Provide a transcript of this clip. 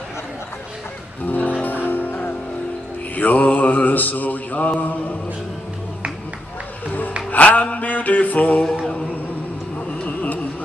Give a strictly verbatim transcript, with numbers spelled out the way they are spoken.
You're so young and beautiful.